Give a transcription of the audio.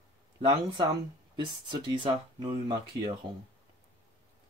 Langsam bis zu dieser Nullmarkierung.